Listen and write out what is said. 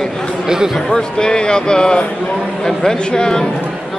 This is the first day of the convention.